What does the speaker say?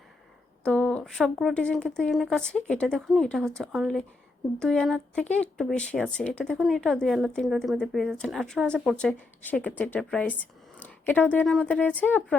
তো সবগুলো ডিজাইন কিন্তু ইউনিক আছে। এটা দেখুন, এটা হচ্ছে অনলি 2 আনার থেকে একটু বেশি আছে। এটা দেখুন, এটাও 2 আনা 3 রতির মধ্যে পেয়ে যাচ্ছেন, 18,000 পড়ছে সেক্ষেত্রে এটার প্রাইস। এটাও 2 আনার মধ্যে রয়েছে। আপনারা।